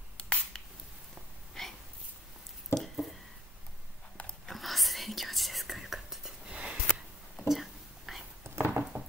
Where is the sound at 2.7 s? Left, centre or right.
Centre.